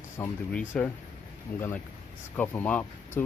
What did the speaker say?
Some degreaser. I'm gonna scuff them up too.